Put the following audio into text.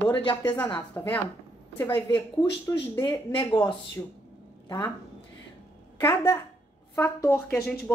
De artesanato, tá vendo? Você vai ver custos de negócio, tá? Cada fator que a gente